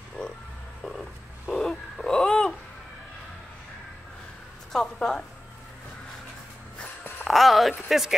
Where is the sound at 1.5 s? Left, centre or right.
Centre.